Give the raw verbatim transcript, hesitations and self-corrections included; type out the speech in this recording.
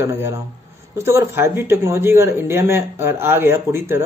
करने जा रहा हूँ। दोस्तों अगर five G technology अगर इंडिया में अगर आ गया पूरी तरह।